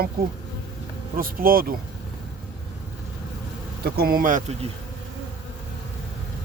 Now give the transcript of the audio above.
Рамку розплоду в такому методі.